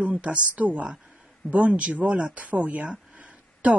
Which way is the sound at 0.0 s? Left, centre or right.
Right.